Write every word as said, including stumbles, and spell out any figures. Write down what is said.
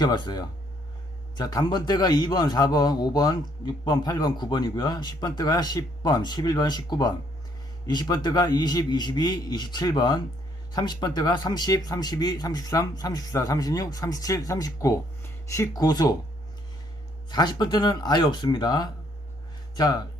봤어요. 자, 단번대가 이 번, 사 번, 오 번, 육 번, 팔 번, 구 번이고요. 십 번대가 십 번, 십일 번, 십구 번, 이십 번대가 이십, 이십이, 이십칠 번, 삼십 번대가 삼십, 삼십이, 삼십삼, 삼십사, 삼십육, 삼십칠, 삼십구, 십구 수. 사십 번대는 아예 없습니다. 자,